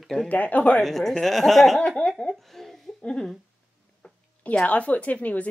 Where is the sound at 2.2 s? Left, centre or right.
Centre.